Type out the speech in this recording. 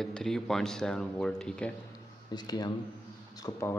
3.7 volt, ठीक है। इसकी हम इसको पावर।